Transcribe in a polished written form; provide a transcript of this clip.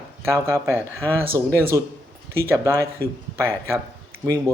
998 50 เด่นสุดที่จับได้คือ 8 ครับ วิ่งบน